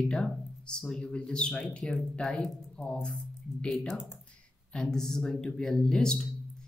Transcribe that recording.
Data. So you will just write here type of data, and this is going to be a list.